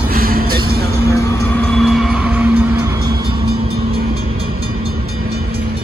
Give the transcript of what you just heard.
They just have a